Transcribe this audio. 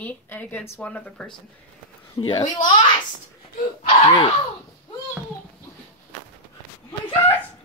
And against one other person. Yeah. We lost! Great. Oh my gosh!